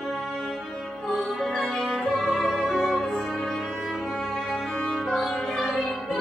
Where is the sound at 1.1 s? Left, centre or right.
Centre.